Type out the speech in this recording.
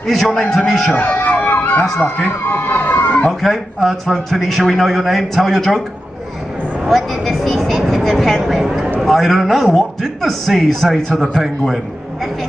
Is your name Tanisha? That's lucky. Okay, so Tanisha, we know your name. Tell your joke. What did the sea say to the penguin? I don't know. What did the sea say to the penguin? Nothing.